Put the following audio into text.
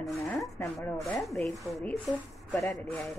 நம்மளோட பேல்பூரி சூப்பராக ரெடி ஆயிரும்.